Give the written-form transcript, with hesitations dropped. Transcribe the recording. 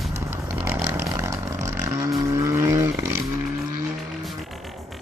(no speech)